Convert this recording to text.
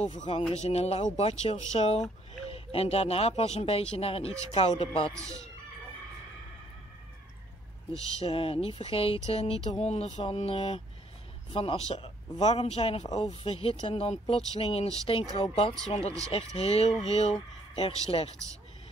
Overgang, dus in een lauw badje of zo. En daarna pas een beetje naar een iets kouder bad. Dus niet vergeten, niet de honden van als ze warm zijn of oververhit en dan plotseling in een steenkoud bad. Want dat is echt heel, heel erg slecht.